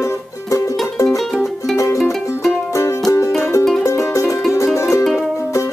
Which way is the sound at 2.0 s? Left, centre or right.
Centre.